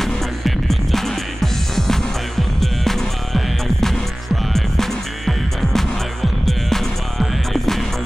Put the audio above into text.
Hypnotized. I wonder why if you cry forgiven. I wonder why if you.